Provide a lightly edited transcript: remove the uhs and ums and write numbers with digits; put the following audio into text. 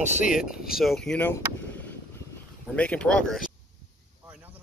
See it, so you know, we're making progress. All right, now that